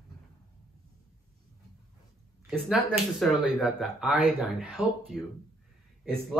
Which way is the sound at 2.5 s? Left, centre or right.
Centre.